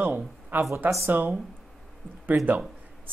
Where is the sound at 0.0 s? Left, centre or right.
Right.